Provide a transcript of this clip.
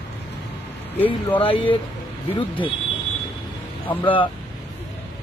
এই লড়াইয়ের বিরুদ্ধে আমরা।